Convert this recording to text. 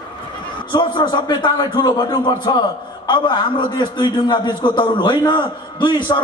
सोच र सभ्यतालाई ठुलो बनाउनुपर्छ। अब हाम्रो देश दुई ढुङ्गा बीचको तरुल होइन, दुई।